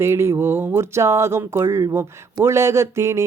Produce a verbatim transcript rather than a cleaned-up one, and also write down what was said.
தெளிவோம், உற்சாகம் கொள்வோம் உலகத்தினி.